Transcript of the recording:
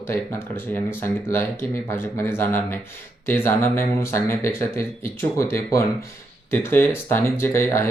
एकनाथ खडसे यांनी सांगितलं आहे की मी भाजपमध्ये जाणार नाही. ते जाणार नाही म्हणून सांगण्यापेक्षा ते इच्छुक होते, पण तिथले स्थानिक जे काही आहेत.